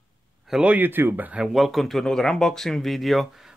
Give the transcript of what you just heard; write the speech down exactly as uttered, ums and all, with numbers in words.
Hello YouTube, and welcome to another unboxing video.